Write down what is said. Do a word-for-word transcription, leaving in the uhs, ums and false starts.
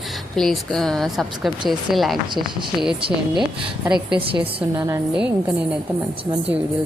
Please subscribe చేసి, like చేసి, share చేయండి. రిక్వెస్ట్ చేస్తున్నానండి. ఇంకా నేనైతే మంచి మంచి వీడియోలు.